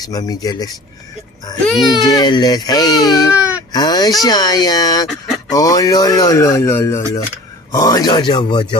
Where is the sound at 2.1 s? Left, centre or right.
Centre.